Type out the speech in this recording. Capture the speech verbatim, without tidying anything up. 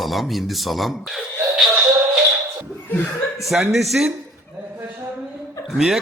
Salam, hindi salam. Sen nesin? Niye?